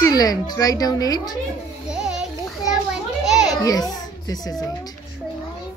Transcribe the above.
Excellent. Write down 8. 6, 7, 8. Yes, this is 8. 3.